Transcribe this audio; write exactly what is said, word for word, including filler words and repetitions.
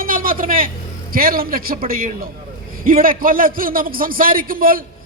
വന്നാൽ മാത്രമേ കേരളം രക്ഷപ്പെടുകയുള്ളൂ. ഇവിടെ കൊല്ലത്ത് നമുക്ക് സംസാരിക്കുമ്പോൾ.